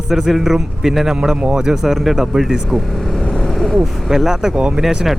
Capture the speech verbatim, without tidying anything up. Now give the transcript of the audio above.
സിലിണ്ടറും പിന്നെ നമ്മുടെ മോജോ സാറിന്റെ ഡബിൾ ഡിസ്കും. ഊഫ്, വല്ലാത്ത കോമ്പിനേഷൻ.